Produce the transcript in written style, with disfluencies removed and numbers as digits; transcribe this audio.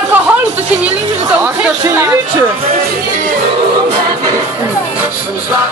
Alkoholu to się nie liczy, że to Ach, to się nie liczy.